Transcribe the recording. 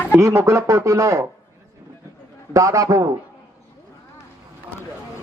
ఈ ముగ్గుల పోటీలో దాదాపు.